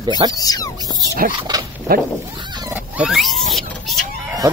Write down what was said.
हट हट हट हट।